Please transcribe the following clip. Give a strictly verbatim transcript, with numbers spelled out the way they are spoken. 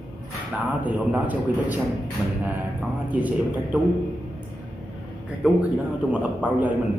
Đó thì hôm đó sau khi test xong mình có chia sẻ với các chú, các chú khi đó nói chung là ập bao dây mình.